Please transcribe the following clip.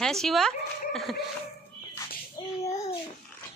হ্যাঁ শিবা।